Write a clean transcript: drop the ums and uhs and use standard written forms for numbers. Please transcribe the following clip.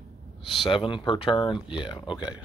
7 per turn? Yeah, okay.